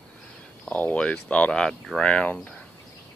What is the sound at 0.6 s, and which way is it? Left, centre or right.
Cricket, centre.